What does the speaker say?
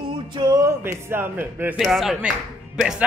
Mucho, bésame, bésame. Bésame.